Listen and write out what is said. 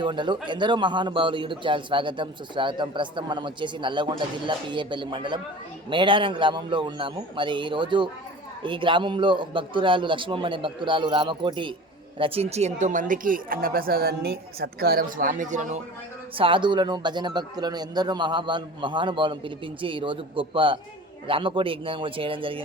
నల్గొండలు ఎందరో మహానుభావులు YouTube channel స్వాగతం సుస్వాగతం. ప్రస్తుతం మనం వచ్చేసి నల్లగొండ జిల్లా పిఏపల్లి మండలం మేడారం గ్రామంలో ఉన్నాము. మరి ఈరోజు ఈ గ్రామంలో ఒక భక్తురాలు లక్ష్మమ్మ అనే భక్తురాలు రామకోటి రచించి ఎంతో మందికి అన్నప్రసాదాన్ని, సత్కారం, స్వామీజీలను, సాధువులను, భజన భక్తులను, ఎందరో మహానుభావులను పిలిపించి ఈరోజు గొప్ప రామకోటి యజ్ఞాన్ని కూడా చేయడం జరిగింది.